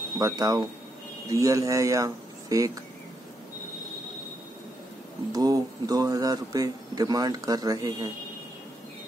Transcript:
बताओ, रियल है या फेक? वो 2000 रुपये डिमांड कर रहे हैं।